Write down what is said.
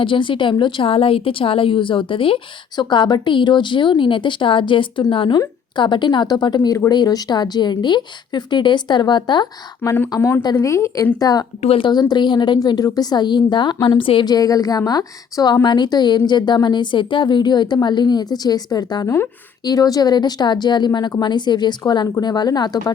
Emergency టైంలో చాలా అయితే చాలా యూజ్ అవుతుంది. సో కాబట్టి ఈరోజు నేనైతే స్టార్ట్ చేస్తున్నాను. కాబట్టి నాతో పాటు మీరు కూడా ఈరోజు స్టార్ట్ చేయండి. 50 డేస్ తర్వాత మనం అమౌంట్ అనేది ఎంత 12,320 రూపీస్ అయ్యిందా, మనం సేవ్ చేయగలిగామా, సో ఆ మనీతో ఏం చేద్దామనేసి అయితే ఆ వీడియో అయితే మళ్ళీ నేనైతే చేసి పెడతాను. ఈరోజు ఎవరైనా స్టార్ట్ చేయాలి, మనకు మనీ సేవ్ చేసుకోవాలనుకునే వాళ్ళు నాతో పాటు.